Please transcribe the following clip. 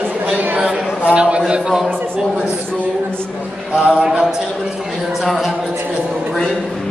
Playground, we're from Warford School, about 10 minutes from here in Tower Hamlets, Bethnal Green.